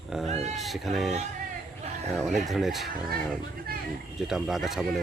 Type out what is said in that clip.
সেখানে অনেক ধরনের যেটা আমরা আগাছা বলে।